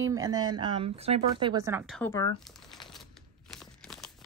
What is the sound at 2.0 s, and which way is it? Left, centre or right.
Speech, centre.